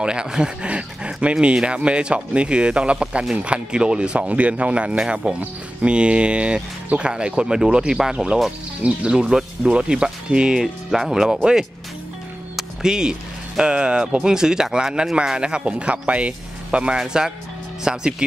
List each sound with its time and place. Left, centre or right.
0.0 s speech: centre
12.5 s music: centre
13.6 s speech: centre